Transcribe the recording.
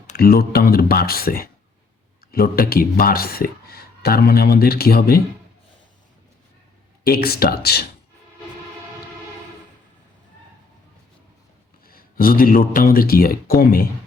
লোডটা আমাদের বাড়ছে, লোডটা কি বাড়ছে, তার মানে আমাদের কি হবে? X touch. যদি লোডটা আমাদের কি হয় কমে,